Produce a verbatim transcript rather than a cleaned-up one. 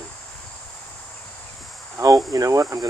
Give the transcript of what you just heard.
Oh, you know what? I'm gonna.